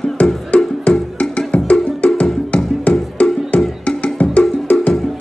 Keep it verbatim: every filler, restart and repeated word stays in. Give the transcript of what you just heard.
(no speech)